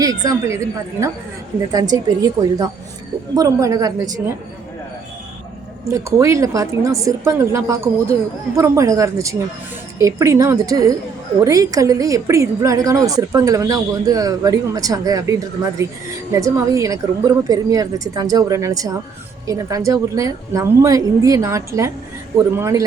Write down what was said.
Example எதுன்னு பார்த்தீங்கன்னா, இந்த தஞ்சை பெரிய கோயில் தான். ரொம்ப ரொம்ப அழகாக இருந்துச்சுங்க. இந்த கோயிலில் பார்த்தீங்கன்னா சிற்பங்கள்லாம் பார்க்கும்போது ரொம்ப ரொம்ப அழகாக இருந்துச்சுங்க. எப்படின்னா வந்துட்டு ஒரே கல்லுலேயே எப்படி இவ்வளோ அழகான ஒரு சிற்பங்களை வந்து அவங்க வந்து வடிவமைச்சாங்க அப்படின்றது மாதிரி நிஜமாவே எனக்கு ரொம்ப ரொம்ப பெருமையாக இருந்துச்சு தஞ்சாவூரை நினச்சா. ஏன்னா தஞ்சாவூரில் நம்ம இந்திய நாட்டில் ஒரு மாநிலம்.